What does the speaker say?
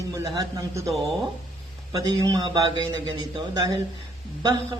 Mo lahat ng totoo, pati yung mga bagay na ganito, dahil baka